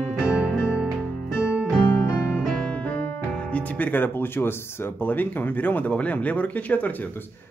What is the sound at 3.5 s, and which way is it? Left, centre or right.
Music, left.